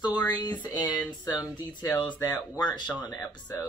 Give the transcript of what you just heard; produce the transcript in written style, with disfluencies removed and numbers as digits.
Stories and some details that weren't shown in the episode.